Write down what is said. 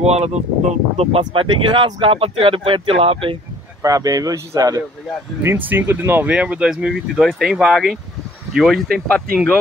Bola do passo. Vai ter que rasgar pra tirar depois a tilápia, hein? Parabéns, viu, Gisele? Valeu, obrigado. 25 de novembro de 2022 tem vaga, hein? E hoje tem Patingão.